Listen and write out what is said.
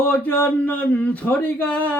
젓는 소리가.